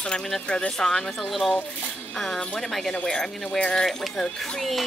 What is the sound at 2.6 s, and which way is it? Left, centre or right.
Speech, centre.